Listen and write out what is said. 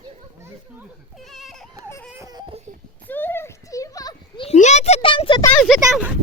Ні, це там, це там, це там.